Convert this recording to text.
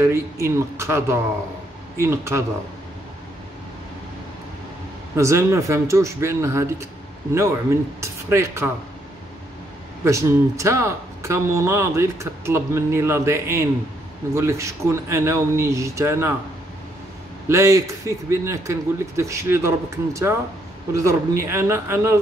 انقضى انقضى. مازال ما فهمتوش بان هذيك نوع من التفرقة، باش انت كمناضل كتطلب مني l'ADN نقول لك شكون أنا ومنين جيت أنا. لا يكفيك بان كنقول لك داكشي اللي ضربك انت واللي ضربني أنا.